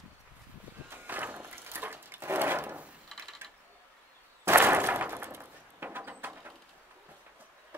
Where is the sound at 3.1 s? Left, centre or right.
Centre.